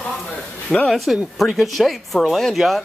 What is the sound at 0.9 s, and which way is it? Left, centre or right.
Speech, centre.